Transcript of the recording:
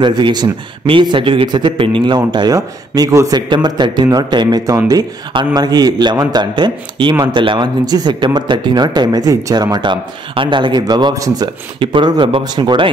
Verification మీ certificates అయితే పెండింగ్లో ఉంటాయో మీకు సెప్టెంబర్ 13 వరకు టైం అయితే ఉంది. అండ్ మనకి 11th అంటే ఈ మంత్ 11th నుంచి సెప్టెంబర్ 13 వరకు టైం అయితే ఇచ్చారన్నమాట. అండ్ అలాగే వెబ్ ఆప్షన్స్, ఇప్పటివరకు వెబ్ ఆప్షన్ కూడా.